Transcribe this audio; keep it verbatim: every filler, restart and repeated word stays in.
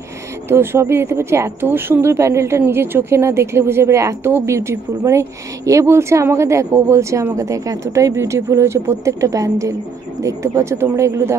তো সবই দেখতে পাচ্ছি। এত সুন্দর প্যান্ডেলটা নিজের চোখে না দেখলে বুঝতে পারে, এত বিউটিফুল। মানে এ বলছে আমাকে দেখ, ও বলছে আমাকে দেখ, এতটাই বিউটিফুল হয়েছে প্রত্যেকটা প্যান্ডেল। দেখতে পাচ্ছ তোমরা এগুলো।